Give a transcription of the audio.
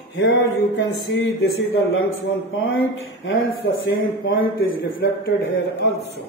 Here you can see this is the lungs 1 point, and the same point is reflected here also.